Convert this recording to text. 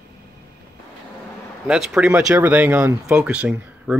And that's pretty much everything on focusing.